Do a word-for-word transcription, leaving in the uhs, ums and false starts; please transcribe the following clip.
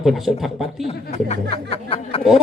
เพิ่นสุผักปาร์ตี้เพิ่นบอกโอ้